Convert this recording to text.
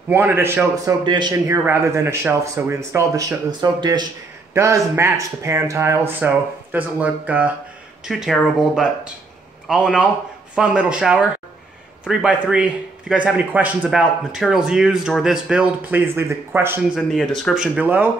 Wanted a soap dish in here rather than a shelf, so we installed the soap dish. Does match the pantile, so it doesn't look too terrible, but all in all, fun little shower. 3x3. If you guys have any questions about materials used or this build, please leave the questions in the description below.